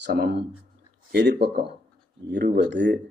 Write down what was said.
சமம் எதிர்பக்கம் 20.